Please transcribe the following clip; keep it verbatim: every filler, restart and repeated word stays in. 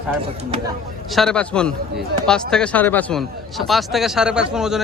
সাড়ে পাঁচ মন, পাঁচ থেকে সাড়ে পাঁচ মন, পাঁচ থেকে সাড়ে পাঁচ মন ওজন।